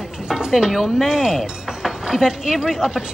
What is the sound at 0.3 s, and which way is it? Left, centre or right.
Speech, right.